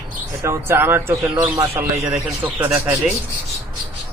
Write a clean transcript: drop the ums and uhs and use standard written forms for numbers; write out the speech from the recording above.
এটা হচ্ছে আনার চোখের নর মাশাআল্লাহ। এই যে দেখেন চোখটা দেখায় দেই।